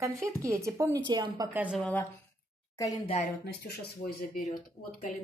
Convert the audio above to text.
Конфетки эти, помните, я вам показывала календарь. Вот Настюша свой заберет. Вот календарь.